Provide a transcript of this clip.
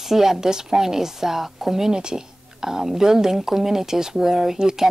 See at this point is community, building communities where you can.